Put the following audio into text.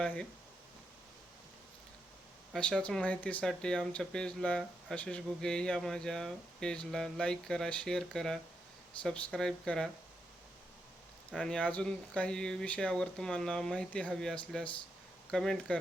आहे. अशाच माहितीसाठी आमच्या पेजला, आशिष घुगे या माझ्या पेजला लाईक करा, शेअर करा, सबस्क्राईब करा आणि अजून काही विषयावर तुम्हाला माहिती हवी असल्यास कमेंट करा.